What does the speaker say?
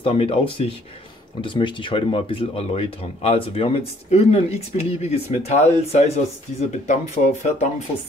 Damit auf sich? Und das möchte ich heute mal ein bisschen erläutern. Also wir haben jetzt irgendein x-beliebiges Metall, sei es aus dieser Bedampfer, Verdampfer.